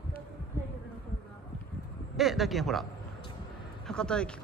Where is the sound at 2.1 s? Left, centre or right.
Centre.